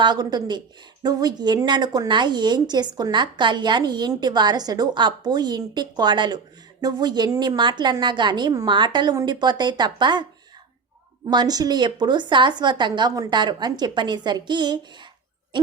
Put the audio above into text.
బాగుంటుంది. నువ్వు ఎన్ని అనుకున్నా ఏం చేసుకున్నా కళ్యాణ్ ఇంటి వారసుడు, అప్పు ఇంటి కోడలు. నువ్వు ఎన్ని మాటలన్నా కానీ మాటలు ఉండిపోతాయి తప్ప మనుషులు ఎప్పుడూ శాశ్వతంగా ఉంటారు అని చెప్పనేసరికి.